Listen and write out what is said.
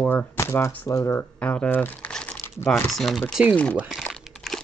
For the box loader out of box number 2.